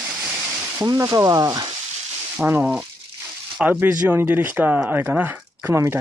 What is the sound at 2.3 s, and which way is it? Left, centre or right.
Speech, right.